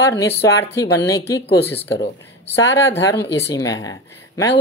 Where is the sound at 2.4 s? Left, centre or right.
Left.